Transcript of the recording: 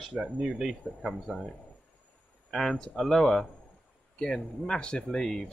That new leaf that comes out. And Aloa, again, massive leaves.